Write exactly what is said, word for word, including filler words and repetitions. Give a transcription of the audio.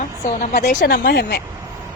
So ನಮ್ಮ ದೇಶ ನಮ್ಮ ಹೆಮ್ಮೆ.